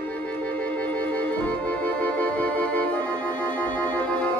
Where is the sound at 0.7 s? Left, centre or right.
Left.